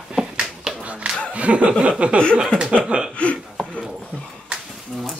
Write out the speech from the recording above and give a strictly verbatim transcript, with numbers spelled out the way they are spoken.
もうマジ。